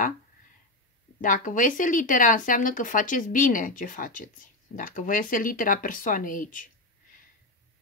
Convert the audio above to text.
Dacă vă iese litera, înseamnă că faceți bine ce faceți. Dacă vă iese litera persoanei aici.